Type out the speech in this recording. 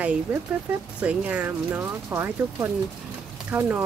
เว็บๆๆสวยงามเนาะขอให้ทุกคนเข้านอน